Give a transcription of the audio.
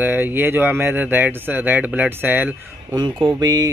ये जो हमारे red blood cell, उनको भी।